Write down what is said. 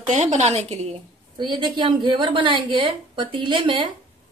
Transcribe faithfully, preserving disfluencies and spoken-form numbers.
हैं बनाने के लिए। तो ये देखिए हम घेवर बनाएंगे पतीले में।